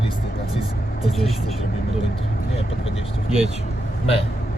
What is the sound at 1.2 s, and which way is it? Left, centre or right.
Speech, left.